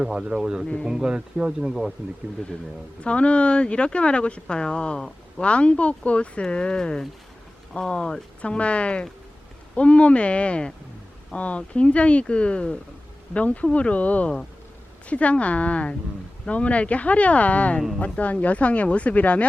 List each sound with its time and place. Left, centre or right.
0.0 s speech: right
3.0 s speech: left